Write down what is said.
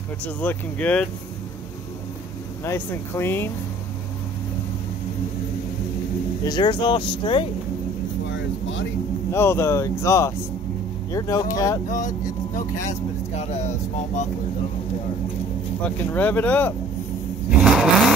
Which is looking good. Nice and clean. Is yours all straight? As far as body? No, the exhaust. You're no cat. No, it's no cats, but it's got a small mufflers. I don't know what they are. Fucking rev it up.